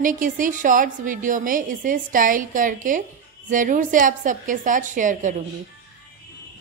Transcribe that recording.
अपने किसी shorts video में इसे स्टाइल करके ज़रूर से आप सबके साथ शेयर करूँगी।